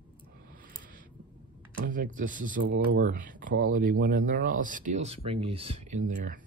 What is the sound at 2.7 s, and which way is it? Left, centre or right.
Speech, right.